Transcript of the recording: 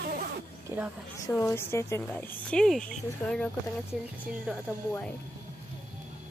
Okay lah guys. So stay tune guys. Sheesh. So, sekarang aku tengah chill-chill duduk atas buai.